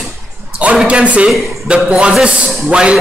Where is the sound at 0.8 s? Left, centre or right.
Right.